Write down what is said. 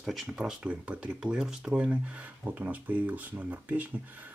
Достаточно простой MP3 плеер встроенный. Вот у нас появился номер песни.